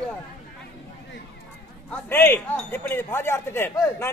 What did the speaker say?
டேய், இப்ப நீ பாதி அறுத்துட்டு நான்.